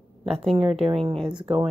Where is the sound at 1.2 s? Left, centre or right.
Centre.